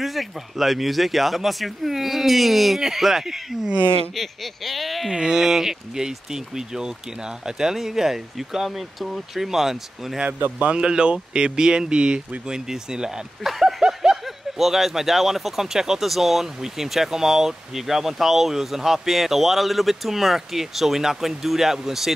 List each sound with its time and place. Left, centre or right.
0.0 s speech: centre
4.1 s speech: centre
5.1 s speech: centre
10.8 s speech: right
13.4 s a sound: centre
14.6 s speech: centre